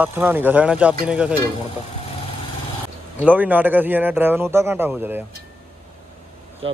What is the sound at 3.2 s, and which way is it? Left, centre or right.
Speech, centre.